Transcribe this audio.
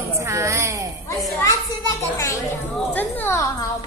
茶哎。我喜欢吃那个奶油。真的哦，好。